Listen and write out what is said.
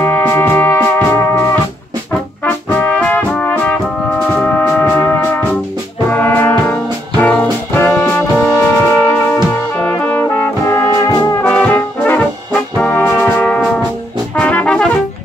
(no speech)